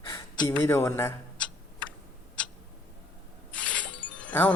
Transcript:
ตีไม่โดนนะ เอ้า